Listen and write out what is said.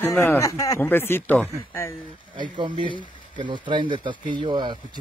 Un besito. Hay combis que los traen de Tasquillo a Juchitán.